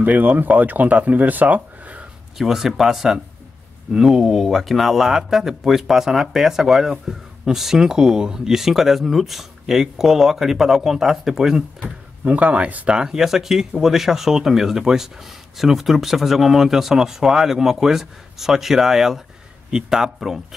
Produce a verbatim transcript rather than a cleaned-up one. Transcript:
Lembrei o nome, cola de contato universal, que você passa no, aqui na lata, depois passa na peça, guarda uns cinco, de cinco a dez minutos, e aí coloca ali para dar o contato, depois nunca mais, tá? E essa aqui eu vou deixar solta mesmo, depois, se no futuro precisa fazer alguma manutenção no assoalho, alguma coisa, só tirar ela e tá pronto.